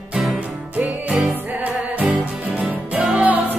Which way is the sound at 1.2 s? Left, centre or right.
Right.